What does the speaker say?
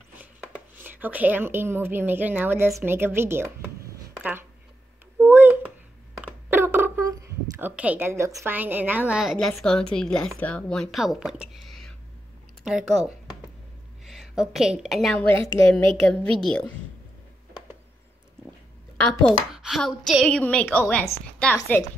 Okay, I'm in Movie Maker now. Let's make a video. Okay, that looks fine. And now let's go into the last one, PowerPoint. Let's go. Okay, and now let's make a video. Apple, how dare you make OS? That's it.